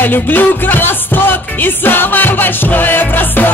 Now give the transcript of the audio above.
Люблю Кровосток и самое большое простое.